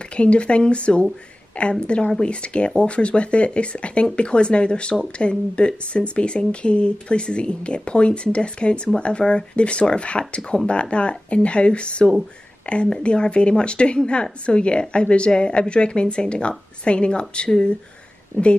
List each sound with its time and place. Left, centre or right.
0.1 s speech: left
18.3 s speech: left